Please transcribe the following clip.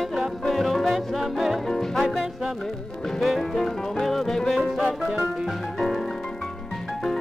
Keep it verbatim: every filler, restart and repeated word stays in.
Negra, pero bésame, ay, bésame, que tengo miedo de besarte a ti.